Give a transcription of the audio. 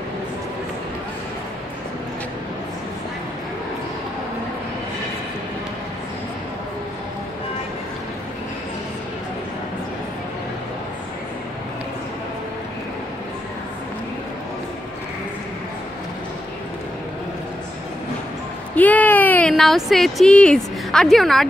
Yay! Now say cheese. আর যেও না, আর।